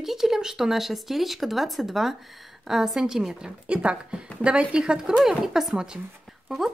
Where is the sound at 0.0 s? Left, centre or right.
Centre.